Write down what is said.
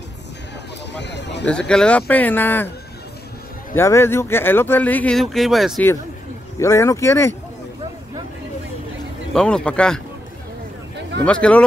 Dice que le da pena. Ya ves, dijo que el otro día le dije y dijo que iba a decir. Y ahora ya no quiere. Vámonos para acá. Nomás que Lolo.